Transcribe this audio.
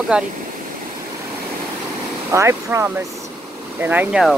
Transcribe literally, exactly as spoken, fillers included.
Gotti. I promise, and I know.